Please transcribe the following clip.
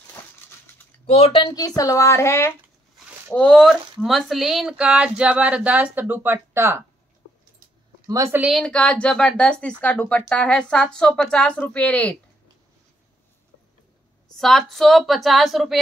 Cotton की सलवार है और मसलिन का जबरदस्त दुपट्टा, मसलिन का जबरदस्त इसका दुपट्टा है। 750 रुपये रेट, 750 रुपये।